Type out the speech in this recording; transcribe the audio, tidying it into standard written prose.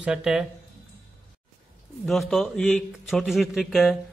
Set है। दोस्तों ये एक छोटी सी ट्रिक है।